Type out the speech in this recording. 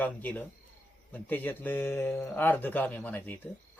काम केलं, पण त्याच्यातलं अर्ध काम आहे म्हणायचं इथं.